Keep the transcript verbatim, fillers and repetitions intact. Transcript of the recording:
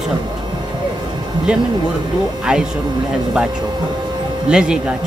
ለምን ወርዶ አይሰሩም? ለህዝባቸው፣ ለዜጋቸው።